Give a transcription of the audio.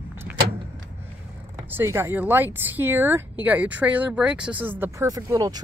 So you got your lights here, you got your trailer brakes. This is the perfect little